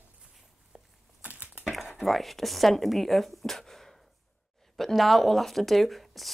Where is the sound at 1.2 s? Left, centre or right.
Right.